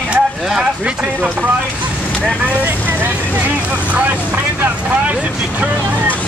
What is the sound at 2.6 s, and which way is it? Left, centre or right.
Speech, right.